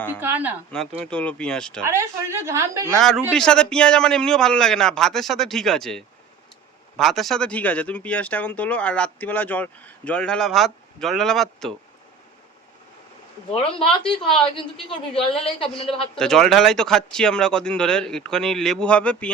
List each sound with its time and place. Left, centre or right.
0.2 s a woman's voice: centre
0.7 s speech: centre
1.8 s a woman's voice: centre
2.9 s speech: centre
13.5 s a woman's voice: left
16.1 s speech: centre